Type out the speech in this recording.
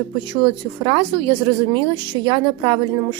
Почула цю фразу, я зрозуміла, що я на правильному.